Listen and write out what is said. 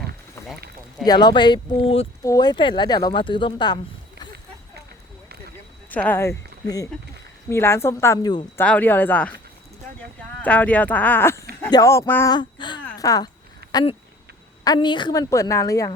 เห็นไหมของแท้ เดี๋ยวเราไปปูให้เสร็จแล้วเดี๋ยวเรามาซื้อส้มตำใช่ นี่ มีร้านส้มตำอยู่เจ้าเดียวเลยจ้ะ เจ้าเดียวจ้า เจ้าเดียวจ้า เดี๋ยวออกมาค่ะ อันนี้คือมันเปิดนานหรือยัง